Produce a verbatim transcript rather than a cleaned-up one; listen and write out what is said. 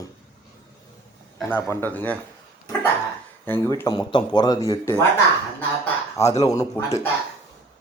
என்ன பண்ணுறதுங்க? எங்கள் வீட்டில் மொத்தம் பிறந்தது எட்டு, அதில் ஒன்று புட்டு.